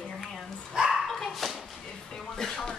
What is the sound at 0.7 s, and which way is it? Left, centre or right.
Bow-wow, centre.